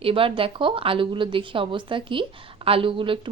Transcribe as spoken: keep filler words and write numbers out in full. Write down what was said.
এবার দেখো আলুগুলো দেখি অবস্থা কি। আলুগুলো একটু।